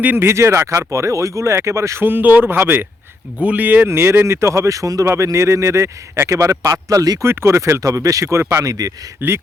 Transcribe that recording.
দিন ভিজিয়ে রাখার পরে ওইগুলো একেবারে সুন্দরভাবে গুলিয়ে নেড়ে নিতে হবে। সুন্দরভাবে নেড়ে নেড়ে একেবারে পাতলা লিকুইড করে ফেলতে হবে, বেশি করে পানি দিয়ে।